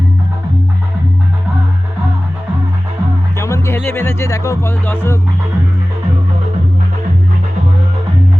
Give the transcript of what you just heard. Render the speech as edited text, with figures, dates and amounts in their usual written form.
কেমন কি হেলে বেঁধেছে দেখো কত দর্শক।